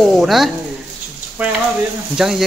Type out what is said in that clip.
ណាអញ្ចឹង។